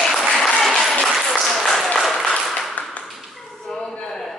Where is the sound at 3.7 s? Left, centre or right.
Centre.